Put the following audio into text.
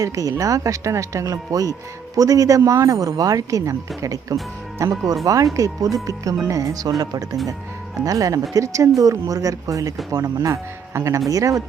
இருக்க எல்லா கஷ்ட நஷ்டங்களும் போய் புதுவிதமான ஒரு வாழ்க்கை நமக்கு கிடைக்கும். நமக்கு ஒரு வாழ்க்கை புதுப்பிக்கும்னு சொல்லப்படுதுங்க. அதனால் நம்ம திருச்செந்தூர் முருகர் கோயிலுக்கு போனோம்னா அங்கே நம்ம இரவு.